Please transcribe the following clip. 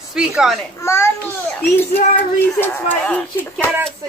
Speak on it. Mommy. These are reasons why you should get out.